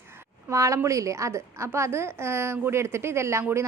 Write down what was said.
വാളംപുളിയില്ലേ അത്, അപ്പോൾ അത് കൂടി എടുത്തിട്ട് ഇതെല്ലാം കൂടി.